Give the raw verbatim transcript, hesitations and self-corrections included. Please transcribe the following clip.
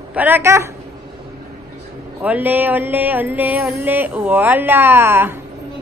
Para acá. Ole, ole, ole, ole. ¡Hola!